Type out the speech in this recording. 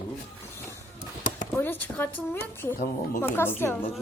Öyle çıkartılmıyor ki. Tamam oğlum, bakıyorum, bakıyorum, Makas lazım.